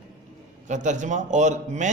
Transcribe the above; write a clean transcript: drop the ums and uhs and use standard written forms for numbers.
का तर्जमा। और मैं।